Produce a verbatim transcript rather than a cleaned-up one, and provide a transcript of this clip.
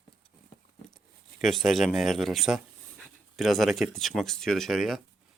Göstereceğim eğer durursa. Biraz hareketli çıkmak istiyor dışarıya.